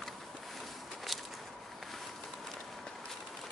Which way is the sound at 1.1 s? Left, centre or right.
Centre.